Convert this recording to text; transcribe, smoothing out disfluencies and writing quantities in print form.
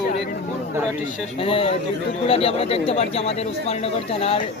কোন ঘোড়াটি শেষ? হ্যাঁ, বিদ্যুৎ ঘোড়াটি আমরা দেখতে পাচ্ছি আমাদের ওসমানীনগর থানার।